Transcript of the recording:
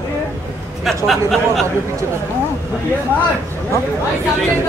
एक शॉट ले लो और बाद में पीछे करना। हाँ।